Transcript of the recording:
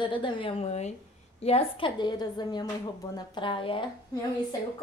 Era da minha mãe. E as cadeiras a minha mãe roubou na praia. Minha mãe saiu.